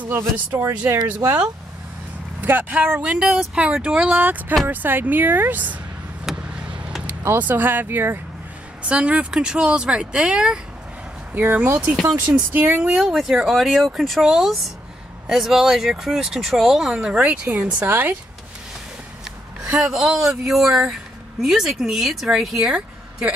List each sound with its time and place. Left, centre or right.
0.6 s speech: right
2.4 s speech: right
4.2 s speech: right
6.2 s vehicle: centre
7.2 s speech: right
8.8 s speech: centre
11.3 s speech: right
11.9 s speech: centre
12.5 s speech: right
12.8 s speech: centre; by 18.1 s right
19.2 s speech: centre